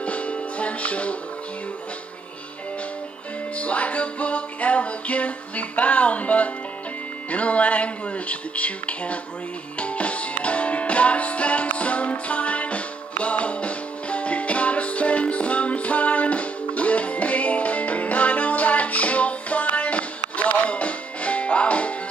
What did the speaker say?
The potential of you and me. It's like a book elegantly bound, but in a language that you can't read just yet. You gotta spend some time, love. You gotta spend some time with me, and I know that you'll find love. I will.